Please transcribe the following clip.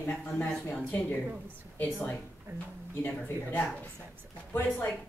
Unmatch me on Tinder, it's like, you never figure it out. But it's like,